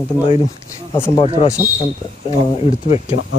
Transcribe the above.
നമുക്ക് എന്തായാലും ആ സംഭവം അടുത്ത പ്രാവശ്യം എടുത്ത് വെക്കണം.